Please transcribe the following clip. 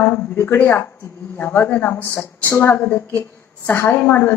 ನಾವು ಬಿಡುಗಡೆ ಆಗ್ತೀವಿ, ಯಾವಾಗ ನಾವು ಸ್ವಚ್ಛವಾಗೋದಕ್ಕೆ ಸಹಾಯ ಮಾಡುವ.